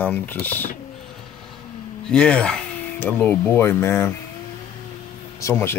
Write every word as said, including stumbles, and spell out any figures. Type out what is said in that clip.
I'm just, yeah, that little boy, man. So much.